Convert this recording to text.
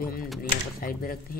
हम यहाँ पर साइड में रखते हैं।